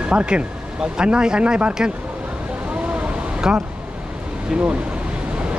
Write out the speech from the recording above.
Parking. Anay parking. Car. Sinon.